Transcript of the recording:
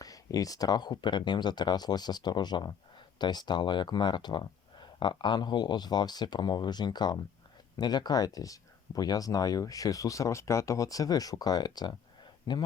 І від страху перед ним затряслася сторожа, та й стала як мертва. А ангел озвався й промовив жінкам: Не лякайтесь, бо я знаю, що Ісуса розп'ятого це ви шукаєте. Нема.